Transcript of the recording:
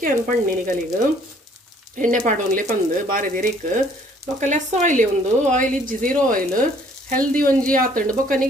ಪಣ್ಣಿ ನಿಗಲಿಗ್ ಎಣ್ಣೆ ಪಾಡೋನ್ಲೆ ಪಂದು ಬಾರೆದ ಎರೆಕ್. ಬೊಕ್ಕ less oil ಒಂದು ಆಯಿಲ್ ಇಜ್ಜಿ, zero oil, healthy ಒಂಜಿ ಆತಂಡು. ಬೊಕ್ಕ.